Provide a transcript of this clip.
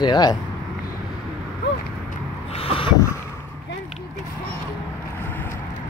There.